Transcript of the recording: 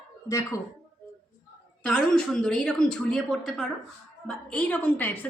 দেখো দারুণ সুন্দর, এইরকম ঝুলিয়ে পড়তে পারো বা এই রকম টাইপসের।